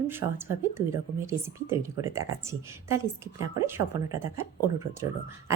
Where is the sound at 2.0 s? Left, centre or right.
Right.